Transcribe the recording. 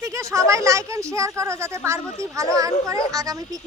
থেকে সবাই like and share করো যাতে পার্বতী ভালো আর্ন করে আগামী।